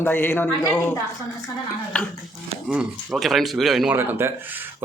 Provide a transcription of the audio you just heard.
ಏನೋ ನಿಂದು. Okay friends, video end ಮಾಡಬೇಕಂತೆ.